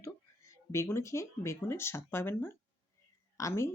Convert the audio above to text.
বেগুনি খেয়ে বেগুনের স্বাদ পাবেন না। আমি।